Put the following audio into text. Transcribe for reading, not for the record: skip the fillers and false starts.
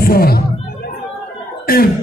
Sol.